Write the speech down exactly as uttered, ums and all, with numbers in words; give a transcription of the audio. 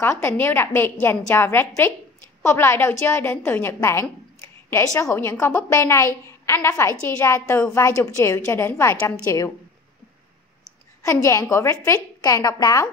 Có tình yêu đặc biệt dành cho Red Brick, một loại đồ chơi đến từ Nhật Bản. Để sở hữu những con búp bê này, anh đã phải chi ra từ vài chục triệu cho đến vài trăm triệu. Hình dạng của Red Brick càng độc đáo.